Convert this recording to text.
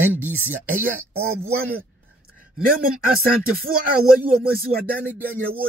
NDC a ɛyɛ ɔboa mo, na mmom Asantefoɔ a wɔayi wɔn asi wadan ne deɛ nyina.